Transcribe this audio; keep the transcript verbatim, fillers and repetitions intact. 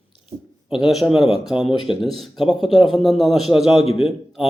Arkadaşlar merhaba, kanalıma hoş geldiniz. Kapak fotoğrafından da anlaşılacağı gibi.